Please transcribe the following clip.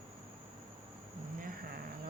เนื้อหา